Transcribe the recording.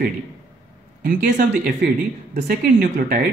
In case of the FAD, the second nucleotide